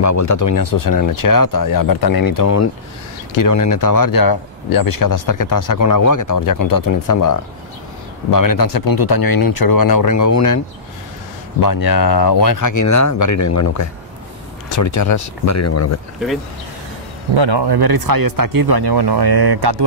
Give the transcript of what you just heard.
Ba, bueltatu ginen zuzenen etxea, eta ja, bertan egin nituen Kironen eta bar, ja pixka bat azterketa sakonagoak, eta hor ja kontuatu nintzen, ba benetan ze puntutaino egin nun txoruan hurrengo egunen, baina oain jakin da berriro egingo nuke. Zoritxarrez berriro egingo nuke. Jokin? Bueno, berriz jaio ez dakit, baina bueno, katu.